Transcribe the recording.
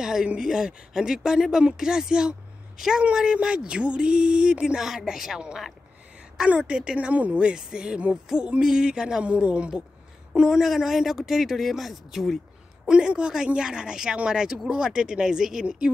Handikwane pamukirasi yavo. Shamwari, majuri ndinoada shamwari, anotetena munhu wese, mupfumi kana murombo. Unoona kana waenda kuterritory yemajuri, unenge wakanyarara shamwari, achikurova tetanization.